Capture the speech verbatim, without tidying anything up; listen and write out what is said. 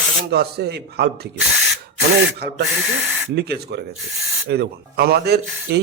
কিন্তু আসছে এই ভাল্ব থেকে, মানে এই ভাল্বটা কিন্তু লিকেজ করে গেছে। এই দেখুন, আমাদের এই।